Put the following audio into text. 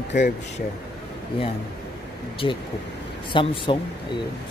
Curve siya. Yan. Jaecoo. Samsung. Ayun.